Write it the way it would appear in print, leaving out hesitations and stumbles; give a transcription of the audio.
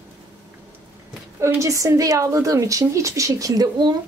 Öncesinde yağladığım için hiçbir şekilde un